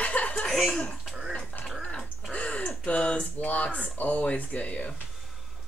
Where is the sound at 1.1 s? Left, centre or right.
Centre.